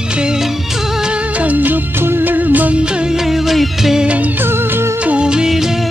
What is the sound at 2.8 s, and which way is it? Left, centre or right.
Music of bollywood, centre.